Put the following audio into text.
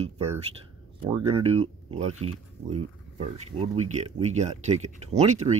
First. We're going to do Lucky Loot first. What did we get? We got ticket 23.